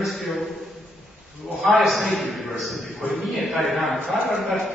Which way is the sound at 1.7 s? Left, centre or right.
Centre.